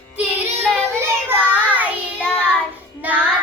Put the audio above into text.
Thirumullai Vayilar.